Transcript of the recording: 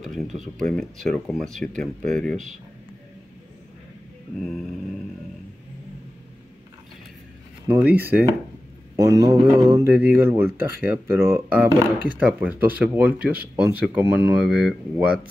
400 UPM, 0,7 amperios. No dice, o no veo dónde diga el voltaje, ¿ah? Pero, bueno, aquí está, pues 12 voltios, 11,9 watts.